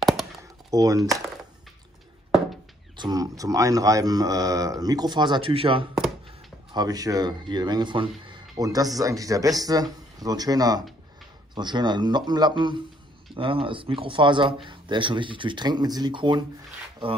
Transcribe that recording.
Und zum Einreiben Mikrofasertücher habe ich jede Menge von. Und das ist eigentlich der beste. So ein schöner Noppenlappen, ja, ist Mikrofaser. Der ist schon richtig durchtränkt mit Silikon.